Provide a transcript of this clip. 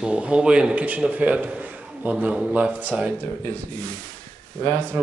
Little hallway and the kitchen up ahead. On the left side there is a bathroom.